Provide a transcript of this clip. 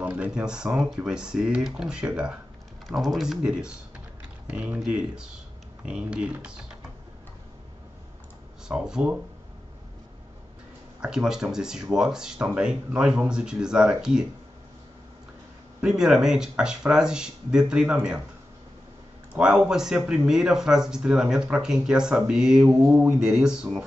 Nome da intenção, que vai ser como chegar. Não, vamos endereço. Endereço. Endereço. Salvou. Aqui nós temos esses boxes também. Nós vamos utilizar aqui, primeiramente, as frases de treinamento. Qual vai ser a primeira frase de treinamento para quem quer saber o endereço? No